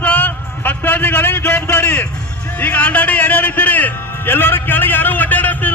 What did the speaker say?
ಭಕ್ತಾದಿಗಳಿಗೆ ಜವಾಬ್ದಾರಿ. ಈಗ ಆಲ್ರೆಡಿ ಯಾರ್ಯಾರು ಇದ್ದೀರಿ, ಎಲ್ಲರೂ ಕೆಳಗೆ ಯಾರು ಒಡ್ಡಾಡತ್ತಿಲ್ಲ.